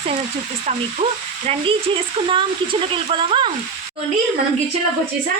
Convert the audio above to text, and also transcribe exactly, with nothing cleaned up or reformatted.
నేను చూపిస్తాను మీకు. రండి, చేసుకుందాం. కిచెన్లోకి వెళ్ళిపోదామా? మనం కిచెన్లోకి వచ్చేసాం.